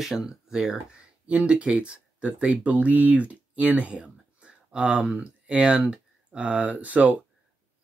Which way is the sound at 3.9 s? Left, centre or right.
Centre.